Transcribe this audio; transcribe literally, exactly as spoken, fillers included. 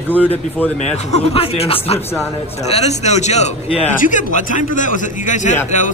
Glued it before the match and glued the stand strips on it. So. That is no joke. Yeah. Did you get blood time for that? Was it you guys had? Yeah. That was